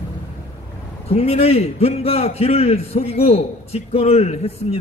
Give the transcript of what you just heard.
국민의 눈과 귀를 속이고 집권을 했습니다.